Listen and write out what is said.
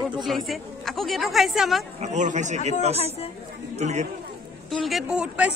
ভোক লাগিছে। আকৌ গেট ৰখাইছে আমাক। আকৌ ৰখাইছে, গেট পাছ, টোল গেট। টোল গেট বহুত পাইছো।